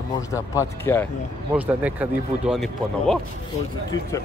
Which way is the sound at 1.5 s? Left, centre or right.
Centre.